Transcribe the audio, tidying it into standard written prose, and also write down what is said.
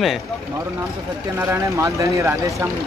मारो नाम तो सत्यनारायण है, मालधनी राधेश्याम।